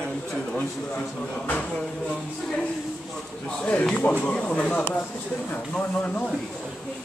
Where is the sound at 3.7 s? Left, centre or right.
Left.